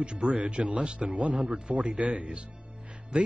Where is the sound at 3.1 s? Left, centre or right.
Right.